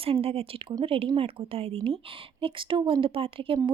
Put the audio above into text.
ಸಣ್ಣದಾಗಿ ಹಚ್ಚಿಟ್ಕೊಂಡು ರೆಡಿ ಮಾಡ್ಕೋತಾ ಇದ್ದೀನಿ. ನೆಕ್ಸ್ಟು ಒಂದು ಪಾತ್ರೆಗೆ.